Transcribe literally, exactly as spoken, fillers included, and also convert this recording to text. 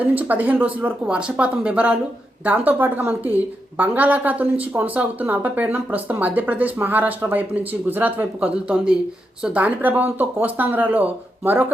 నుంచి పదిహేను రోజుల వరకు వర్షపాతం వివరాలు, దాంతోపాటుగా మనకి బంగాళాఖాతం నుంచి కొనసాగుతున్న అల్పపీడనం ప్రస్తుతం మధ్యప్రదేశ్, మహారాష్ట్ర వైపు నుంచి గుజరాత్ వైపు కదులుతోంది. సో దాని ప్రభావంతో కోస్తాంధ్రలో మరొక.